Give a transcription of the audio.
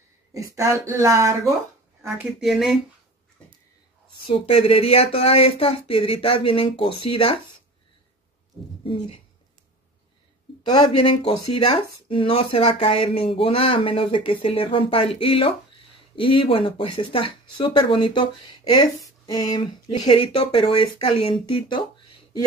Está largo. Aquí tiene su pedrería. Todas estas piedritas vienen cosidas. Miren. Todas vienen cosidas. No se va a caer ninguna a menos de que se le rompa el hilo. Y bueno, pues está súper bonito. Es ligerito, pero es calientito. Y